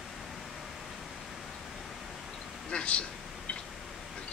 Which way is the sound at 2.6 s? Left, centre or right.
Left.